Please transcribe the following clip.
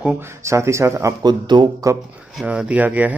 को साथ ही साथ आपको 2 कप दिया गया है।